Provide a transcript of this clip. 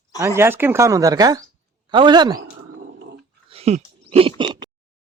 હાજી, આઈસ્ક્રીમ ખાવાનું તારે કા ખાવું છે ને?